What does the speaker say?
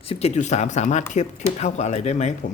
17.3 สามารถเทียบเท่ากับอะไรได้ไหมผม